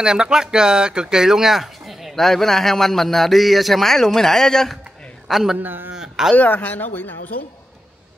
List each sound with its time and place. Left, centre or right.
0.0 s speech: centre
5.6 s a man's voice: right
5.9 s a sound: centre
6.3 s speech: left